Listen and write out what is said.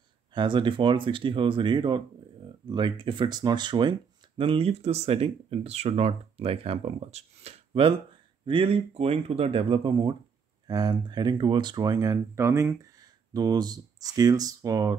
has a default 60 Hz rate, or like if it's not showing, then leave this setting. It should not like hamper much. Well, really going to the developer mode and heading towards drawing and turning those scales for